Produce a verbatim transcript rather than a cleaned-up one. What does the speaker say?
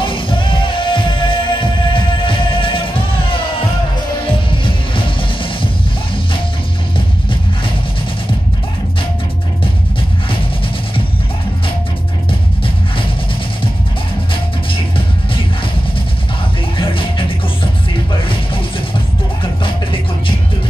आ गई घड़ी है देखो सबसे बड़ी, हम उनसे बस दो कदम पे देखो जीत।